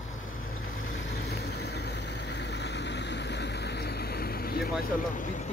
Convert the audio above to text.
ये माशाल्लाह।